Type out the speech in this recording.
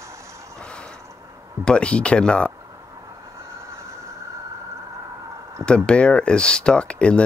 But he cannot. The bear is stuck in the